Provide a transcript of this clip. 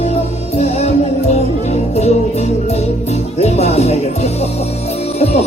แค่เมืองกรุง เฮ้ยมาไงกัน